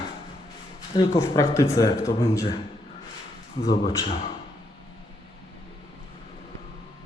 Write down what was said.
Tylko w praktyce jak to będzie, zobaczymy.